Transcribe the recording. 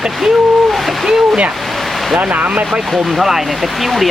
กระจิ้วกระจิ้วเนี่ย แล้วน้ำไม่ค่อยคมเท่าไหร่เนี่ยกระจิ้วเดียว